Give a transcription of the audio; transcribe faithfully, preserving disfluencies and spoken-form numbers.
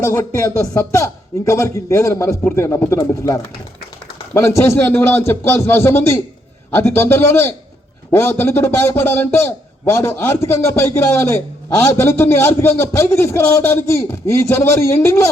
పడగొట్టే అంత సత్తా ఇంకెవరికి లేదని మనస్ఫూర్తిగా నమ్ముతున్నా మిత్రులారా. మనం చేసిన అన్ని కూడా మనం చెప్పుకోవాల్సిన అవసరం ఉంది. అతి తొందరలోనే ఓ దళితుడు బాగుపడాలంటే వాడు ఆర్థికంగా పైకి రావాలి. ఆ దళితుడిని ఆర్థికంగా పైకి తీసుకురావడానికి ఈ జనవరి ఎండింగ్ లో.